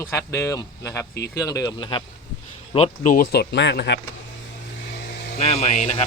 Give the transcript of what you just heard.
คลัตช์เดิมนะครับ สีเครื่องเดิมนะครับ รถดูสดมากนะครับ หน้าไมล์นะครับ